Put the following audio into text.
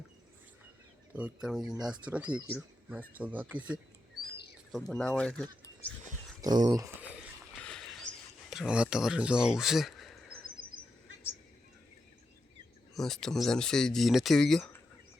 તો અત્યારે હજી નાસ્તો નથી કર્યો, નાસ્તો બાકી છે, તો બનાવાય છે. તો વાતાવરણ જો આવું છે, મસ્ત મજાનું છે. જી નથી આવી ગયો.